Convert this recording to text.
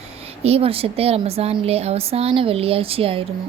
ഈ വർഷത്തെ റമസാനിലെ അവസാന വെള്ളിയാഴ്ചയായിരുന്നു.